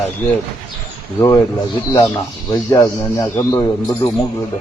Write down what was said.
જે જોવે એટલે જેટલાના ભજીયા ને ત્યાં કંદોઈઓ ને બધું મોકલી દે.